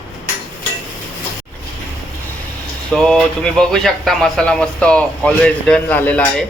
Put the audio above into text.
So तुम्ही बघू शकता, मसाला मस्त ऑलवेज डन झालेला आहे.